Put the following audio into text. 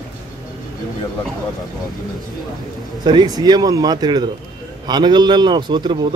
ನಿಮಗೆಲ್ಲ ಕೂಡ ನಾನು ಅಭಿನಂದಿಸ್ತೀನಿ. ಸರ್, ಈಗ CM ಒಂದು ಮಾತು ಹೇಳಿದರು, ಹಾನಗಲ್ನಲ್ಲಿ ನಾವು ಸೋತಿರ್ಬೋದು.